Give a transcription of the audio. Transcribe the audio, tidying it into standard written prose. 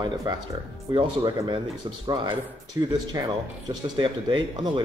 Find it faster. We also recommend that you subscribe to this channel just to stay up to date on the latest.